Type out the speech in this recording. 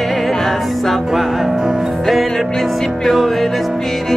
Las aguas, en el principio el Espíritu.